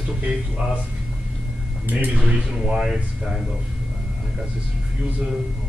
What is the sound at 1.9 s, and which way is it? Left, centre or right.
Speech, right.